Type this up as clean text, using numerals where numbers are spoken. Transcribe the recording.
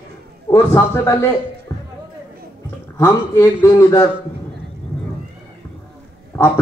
और सबसे पहले हम एक दिन इधर।